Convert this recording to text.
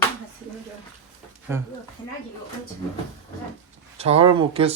이거 편하게 이거 잘 먹겠습니다.